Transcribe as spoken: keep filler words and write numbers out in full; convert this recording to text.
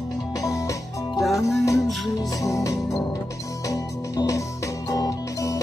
Данной нам жизни.